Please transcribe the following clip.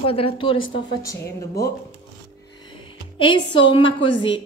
Inquadrature sto facendo, boh. E insomma così.